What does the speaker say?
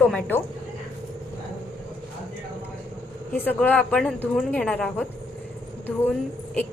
Tomato. हे सगळं आपण धुवून घेणार आहोत. धुवून एक